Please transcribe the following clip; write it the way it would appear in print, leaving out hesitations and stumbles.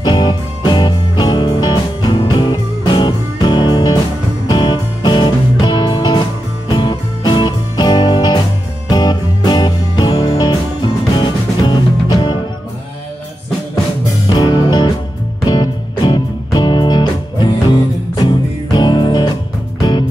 My life's an open book, waiting to be read.